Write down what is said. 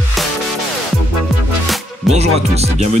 Bonjour à tous et bienvenue.